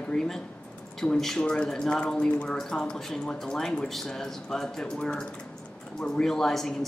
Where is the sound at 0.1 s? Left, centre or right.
Centre.